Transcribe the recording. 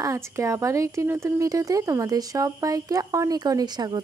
আজকে আবারও একটি নতুন ভিডিওতে তোমাদের সবাইকে অনেক অনেক স্বাগত।